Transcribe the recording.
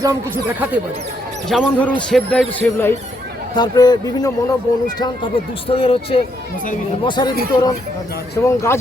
কিছু দেখাতে পারি, যেমন ধরুন safe drive save life, তারপরে বিভিন্ন মনোজ্ঞ অনুষ্ঠান, তারপর দুস্থদের হচ্ছে মশারি বিতরণ এবং গাছ।